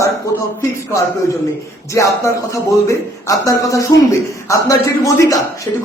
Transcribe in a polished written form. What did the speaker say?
কোথাও ফিক্সড হওয়ার প্রয়োজন নেই। যে আপনার কথা বলবে, আপনার কথা শুনবে, আপনার যেটুকু অধিকার সেটুকু।